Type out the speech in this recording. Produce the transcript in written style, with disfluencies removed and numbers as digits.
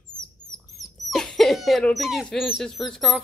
I don't think he's finished his first cough.